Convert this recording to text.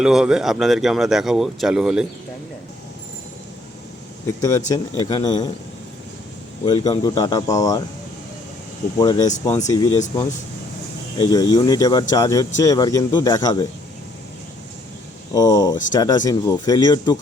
চালু হবে, আপনাদেরকে আমরা দেখাবো চালু হলেই। দেখতে পাচ্ছেন এখানে welcome to Tata power, উপরে response, EV response. এই যে ইউনিট এবার চার্জ হচ্ছে, এবার কিন্তু দেখাবে। ও, status info, failure to.